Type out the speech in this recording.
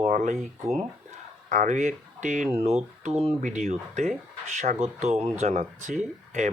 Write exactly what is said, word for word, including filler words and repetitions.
আলাইকুম। আরও একটি নতুন ভিডিওতে স্বাগতম জানাচ্ছি।